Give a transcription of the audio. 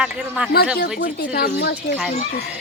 गरमागरम भजी चुलीवरची खायला.